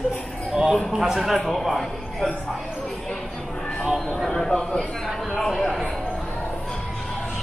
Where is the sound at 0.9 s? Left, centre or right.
Centre.